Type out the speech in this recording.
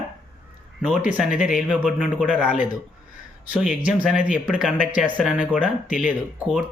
Notice అనేది railway board నుండి కూడా రాలేదు. సో ఎగ్జామ్స్ అనేది ఎప్పుడు కండక్ట్ చేస్తారని కూడా తెలియదు.